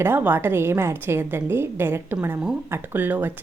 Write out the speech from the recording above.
ఇక్కడ వాటర్ ఏం యాడ్ చేయొద్దండి, డైరెక్ట్ మనము అటుకుల్లో వచ్చే.